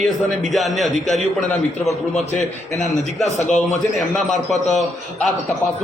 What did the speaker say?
અને બીજા અન્ય અધિકારીઓ પણ એના મિત્ર વર્તુળમાં છે, એના નજીકના સગાઓમાં છે ને એમના મારફત આ તપાસ.